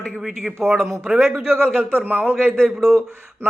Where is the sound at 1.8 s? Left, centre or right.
Right.